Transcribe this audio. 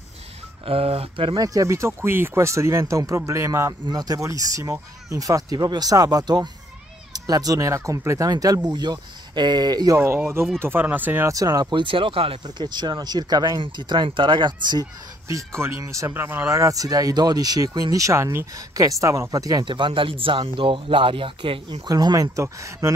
Per me che abito qui questo diventa un problema notevolissimo. Infatti proprio sabato la zona era completamente al buio e io ho dovuto fare una segnalazione alla polizia locale perché c'erano circa 20-30 ragazzi piccoli, mi sembravano ragazzi dai 12 ai 15 anni, che stavano praticamente vandalizzando l'area che in quel momento non